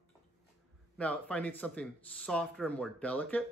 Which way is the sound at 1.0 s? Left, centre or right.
Centre.